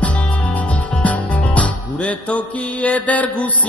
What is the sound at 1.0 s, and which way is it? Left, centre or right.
Music, left.